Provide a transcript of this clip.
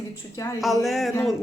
Відчуття. Але ну,